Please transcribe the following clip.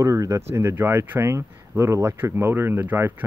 Motor that's in the drivetrain, little electric motor in the drivetrain.